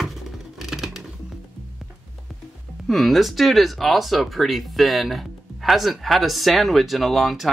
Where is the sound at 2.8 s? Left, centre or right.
Centre.